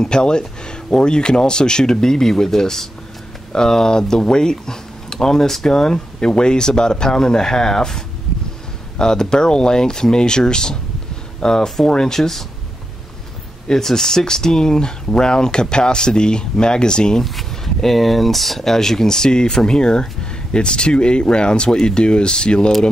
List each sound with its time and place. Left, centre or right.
0.0 s speech: left
6.2 s speech: left
12.2 s speech: centre
13.7 s speech: centre
17.7 s speech: centre; by 22.7 s left